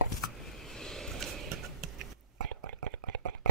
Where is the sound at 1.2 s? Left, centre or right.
Right.